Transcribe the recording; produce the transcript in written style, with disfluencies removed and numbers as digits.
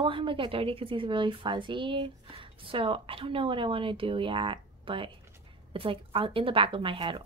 I want him to get dirty because he's really fuzzy. So I don't know what I want to do yet, but it's like in the back of my head.